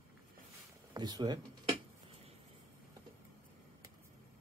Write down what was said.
This way.